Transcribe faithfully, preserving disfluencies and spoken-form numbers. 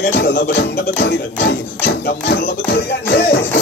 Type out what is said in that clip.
Hey.